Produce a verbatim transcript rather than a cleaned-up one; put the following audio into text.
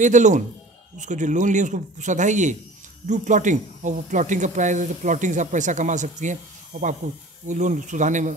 Pay the loan, उसको जो loan लिए उसको सधाइए। Do plotting, और वो प्लॉटिंग का प्राइस है तो प्लॉटिंग से आप पैसा कमा सकती हैं और आपको वो लोन सुधारने में।